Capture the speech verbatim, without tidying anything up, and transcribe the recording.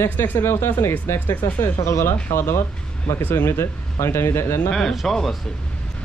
Snacks ট্যাক্সের ব্যবস্থা আছে নাকি? স্ন্যাক্স ট্যাক্স আছে সকালবেলা খাবার দাবার বা কিছু এমনিতে পানি টানি দেন না? হ্যাঁ, সব আছে।